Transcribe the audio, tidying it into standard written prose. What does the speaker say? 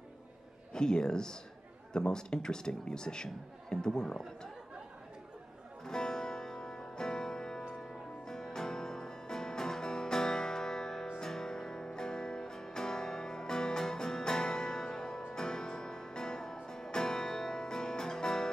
He is the most interesting musician in the world.